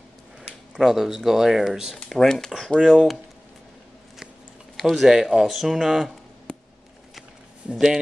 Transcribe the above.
Look at all those glares. Brent Krill, Jose Osuna, Danny.